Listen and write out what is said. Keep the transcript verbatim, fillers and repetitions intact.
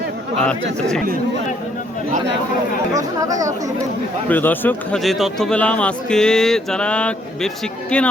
আচ্ছা আচ্ছা ঠিক। প্রিয় দর্শক, যে তথ্য পেলাম আজকে যারা ব্যবসায়িক কেনা।